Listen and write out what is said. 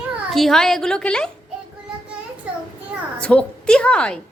কি হয় এগুলো খেলে? শক্তি হয়।